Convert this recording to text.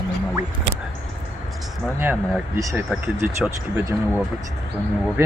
Malutko. No nie, no jak dzisiaj takie dziecioczki będziemy łowić, to nie łowienie.